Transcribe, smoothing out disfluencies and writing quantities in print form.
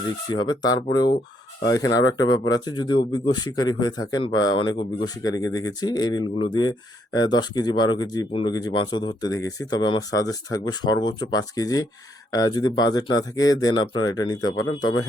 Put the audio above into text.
রিক্সি হবে। তারপরেও এখানে আরও একটা ব্যাপার আছে, যদি অভিজ্ঞ শিকারী হয়ে থাকেন বা অনেক অভিজ্ঞ শিকারীকে দেখেছি এই রিলগুলো দিয়ে 10 KG, 12 KG, 15 KG মাছও ধরতে দেখেছি। তবে আমার সাজেস্ট থাকবে সর্বোচ্চ 5 কেজি। যদি বাজেট না থাকে দেন আপনারা এটা নিতে পারেন। তবে।